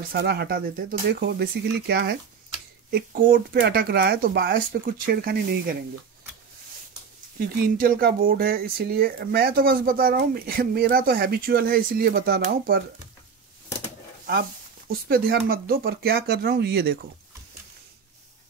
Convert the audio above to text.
सारा हटा देते हैं। तो देखो बेसिकली क्या है, एक कोड पे अटक रहा है तो बायस पे कुछ छेड़खानी नहीं करेंगे क्योंकि इंटेल का बोर्ड है, इसीलिए मैं तो बस बता रहा हूँ, मेरा तो हैबिचुअल है इसलिए बता रहा हूँ, पर आप उस पर ध्यान मत दो। पर क्या कर रहा हूँ ये देखो।